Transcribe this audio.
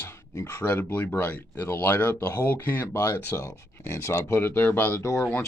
Incredibly bright. It'll light up the whole camp by itself. And so I put it there by the door. Once